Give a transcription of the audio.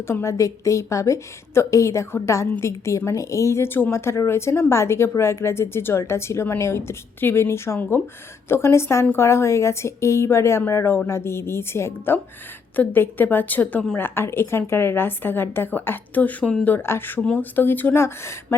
তোমরা দেখতেই পাবে। তো এই দেখো ডান দিক দিয়ে, মানে এই যে চৌমাথাটা রয়েছে না, বাঁদিকে প্রয়াগরাজের যে জলটা ছিল, মানে ওই ত্রিবেণী সঙ্গম, তো ওখানে স্নান করা হয়ে গেছে। এইবারে আমরা রওনা দিয়ে দিয়েছি একদম। তো দেখতে পাচ্ছ তোমরা। আর এখানকার রাস্তাঘাট দেখো এত সুন্দর, আর সমস্ত কিছু না।